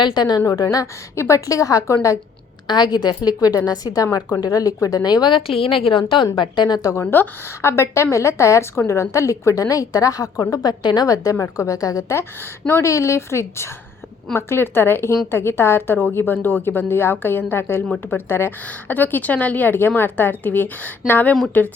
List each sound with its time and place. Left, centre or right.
0.0 s a woman's voice: left
2.6 s a woman's voice: left
3.2 s a woman's voice: left
4.4 s a woman's voice: left
6.2 s a woman's voice: left
7.0 s a woman's voice: left